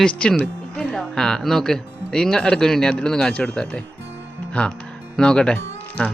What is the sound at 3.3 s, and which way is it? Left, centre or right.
Speech, left.